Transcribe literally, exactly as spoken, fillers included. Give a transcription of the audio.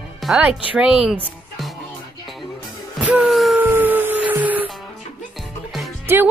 I like trains. Dude,